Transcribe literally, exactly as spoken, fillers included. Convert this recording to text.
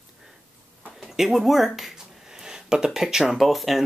It would work, but the picture on both ends